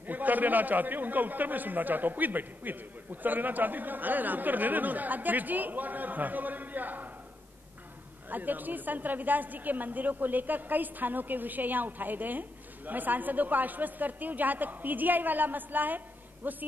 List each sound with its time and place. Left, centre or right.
0.0 s a man's voice: right
8.3 s a man's voice: right